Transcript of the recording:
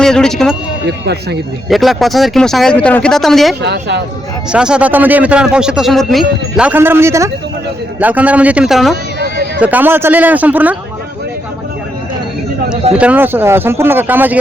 या जोडीची किंमत? 1.5 सांगितली. 1,05,000 किंमत सांगायला मित्रांनो. किती दातामध्ये आहे? सहा सहा दातामध्ये आहे मित्रांनो. पाहू शकता समोर तुम्ही. लाल खंदारामध्ये येते ना? लाल खंदारामध्ये येते मित्रांनो. तर कामाला चाललेलं आहे ना संपूर्ण मित्रांनो? संपूर्ण कामाची.